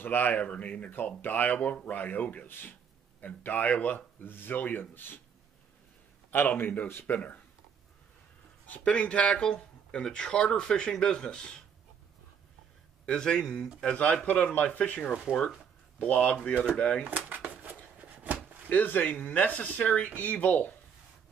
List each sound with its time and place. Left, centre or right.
0.0 s speech: left
6.3 s speech: left
8.6 s speech: left
13.0 s speech: centre
15.3 s speech: centre
16.0 s speech: left
16.6 s speech: centre
17.0 s a sound: right
18.7 s speech: left